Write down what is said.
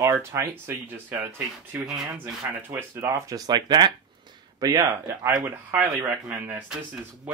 Are tight, so you just gotta take two hands and kind of twist it off just like that. But yeah, I would highly recommend this. This is